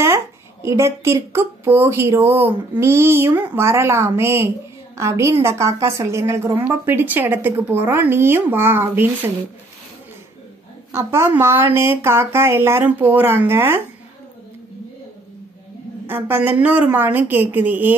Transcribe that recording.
இடத்திற்கு போகிறோம், நீயும் வரலாமே அப்படின்னு இந்த காக்கா சொல்லுது. எங்களுக்கு ரொம்ப பிடிச்ச இடத்துக்கு போகிறோம், நீயும் வா அப்படின்னு சொல்லு. அப்போ மானு காக்கா எல்லாரும் போகிறாங்க. அப்போ அந்த இன்னொரு மானு கேட்குது.